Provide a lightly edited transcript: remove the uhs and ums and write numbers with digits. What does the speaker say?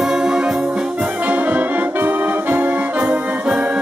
(no speech)